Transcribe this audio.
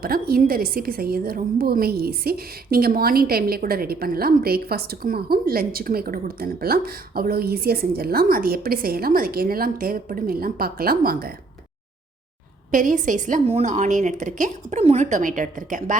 அப்புறம் இந்த ரெசிபி செய்யறது ரொம்பவுமே ஈஸி. நீங்கள் மார்னிங் டைம்லேயே கூட ரெடி பண்ணலாம். பிரேக்ஃபாஸ்ட்டுக்கும் ஆகும், லஞ்சுக்குமே கூட கொடுத்து அனுப்பலாம். அவ்வளோ ஈஸியாக செஞ்சிடலாம். அது எப்படி செய்யலாம், அதுக்கு என்னெல்லாம் தேவைப்படும் எல்லாம் பார்க்கலாம் வாங்க. பெரிய சைஸில் 3 ஆனியன் எடுத்திருக்கேன். அப்புறம் 3 டொமேட்டோ எடுத்திருக்கேன்.